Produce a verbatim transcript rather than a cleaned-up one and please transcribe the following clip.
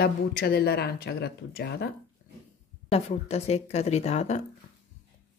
La buccia dell'arancia grattugiata, la frutta secca tritata.